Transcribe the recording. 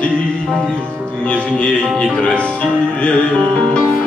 Нежней и красивей.